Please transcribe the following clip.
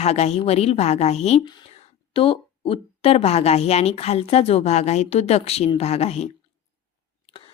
भाग आहे, वरील भाग आहे तो उत्तर भाग आहे आणि खालचा जो भाग आहे तो दक्षिण भाग आहे.